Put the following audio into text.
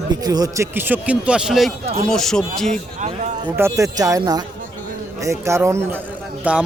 বিক্রি হচ্ছে। কৃষক কিন্তু আসলে কোনো সবজি ওঠাতে চায় না, কারণ দাম।